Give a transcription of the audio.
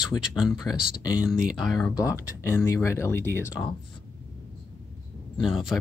Switch unpressed and the IR blocked and the red LED is off. Now if I